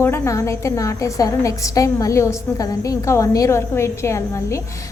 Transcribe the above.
కూడా నానైతే నాటేశారు. Next time మళ్ళీ వస్తుంది కదండి, ఇంకా 1 ఇయర్ వరకు వెయిట్ చేయాలి మళ్ళీ.